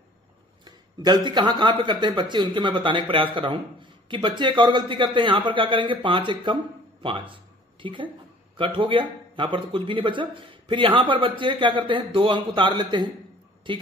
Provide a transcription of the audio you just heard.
गलती कहां कहां पे करते हैं बच्चे, उनके मैं बताने का प्रयास कर रहा हूं कि बच्चे एक और गलती करते हैं। यहां पर क्या करेंगे, 5 1 कम 5, ठीक है, कट हो गया, यहां पर तो कुछ भी नहीं बचा। फिर यहां पर बच्चे क्या करते हैं, 2 अंक उतार लेते हैं, ठीक।